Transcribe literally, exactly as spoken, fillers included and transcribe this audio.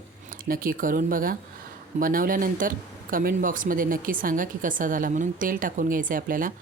नक्की करून बघा. बनवल्यानंतर कमेंट बॉक्समध्ये नक्की सांगा की कसा झाला म्हणून. तेल टाकून घ्यायचं आहे आपल्याला.